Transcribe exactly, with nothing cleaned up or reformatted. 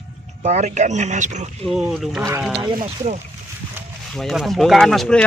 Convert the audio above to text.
Tarikannya Mas Bro. Oh, lumayan. Wah, lumayan Mas Bro. Buat Lumayan Mas Bro. pembukaan Mas Bro ya.